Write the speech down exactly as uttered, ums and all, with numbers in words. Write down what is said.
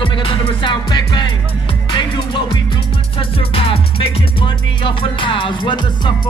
Make a thunderous sound, bang bang. They do what we do to survive, making money off of lives, whether suffer.